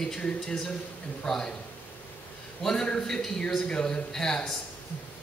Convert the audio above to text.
Patriotism and pride. 150 years ago have passed.